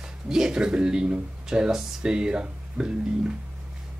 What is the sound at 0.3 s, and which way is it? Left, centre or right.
Speech, centre.